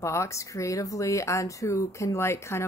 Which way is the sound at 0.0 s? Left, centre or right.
Left.